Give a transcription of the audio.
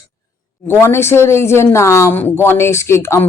গণেশের এই যে নাম, গণেশকে আমরা